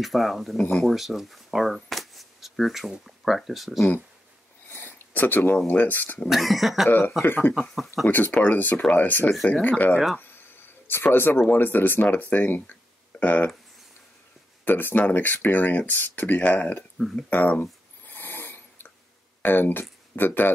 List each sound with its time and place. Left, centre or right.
0.0 s speech: centre
0.6 s speech: centre
0.8 s speech: centre
4.6 s a sound: left
5.7 s speech: left
6.2 s speech: centre
6.9 s speech: left
7.7 s speech: centre
8.1 s speech: left
10.9 s speech: left
14.6 s speech: left
17.3 s a sound: left
19.4 s speech: left